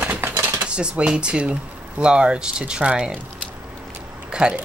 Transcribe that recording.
It's just way too large to try and cut it.